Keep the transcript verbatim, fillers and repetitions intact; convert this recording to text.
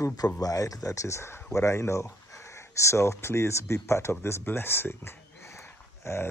Will provide, that is what I know. So please be part of this blessing. Uh,